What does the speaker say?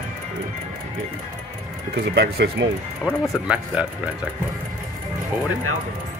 Yeah. Because the bag is so small. I wonder what's it maxed at, Grand Jackpot. 40?